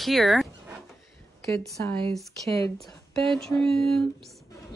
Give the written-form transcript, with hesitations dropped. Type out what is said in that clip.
Here, good size kids bedrooms.